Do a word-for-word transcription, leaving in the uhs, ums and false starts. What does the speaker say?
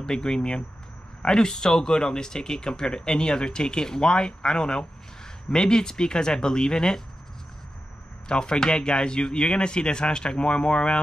Big Green, man. I do so good on this ticket compared to any other ticket. Why? I don't know. Maybe it's because I believe in it. Don't forget, guys, you, you're gonna see this hashtag more and more around.